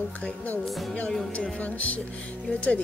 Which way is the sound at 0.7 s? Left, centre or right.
Centre.